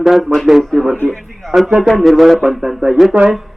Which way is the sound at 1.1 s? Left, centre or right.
Centre.